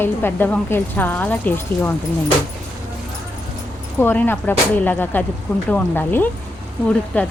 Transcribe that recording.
పెద్ద వంకాయలు చాలా టేస్టీగా ఉంటుందండి. కూరని అప్పుడప్పుడు ఇలాగ కదుపుకుంటూ ఉండాలి, ఉడుకుతుంది.